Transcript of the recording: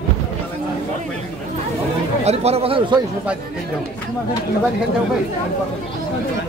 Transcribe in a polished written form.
अलि पर बस न, सोही।